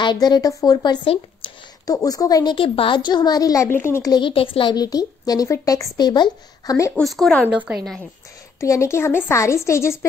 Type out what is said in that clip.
At the rate of 4%। तो उसको करने के बाद जो हमारी लाइबिलिटी निकलेगी, टैक्स लाइबिलिटी यानी फिर टैक्स पेबल, हमें उसको राउंड ऑफ करना है। तो यानी कि हमें सारी स्टेजेस पे।